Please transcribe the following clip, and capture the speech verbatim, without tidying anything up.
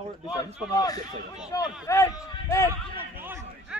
Defence when I Hey! Hey!